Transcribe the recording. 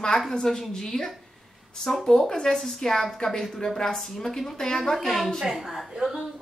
Máquinas hoje em dia são poucas essas que abrem com a abertura para cima que não tem água quente. Não, Bernardo, eu não.